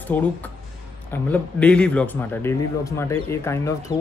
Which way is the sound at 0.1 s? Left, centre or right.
Centre.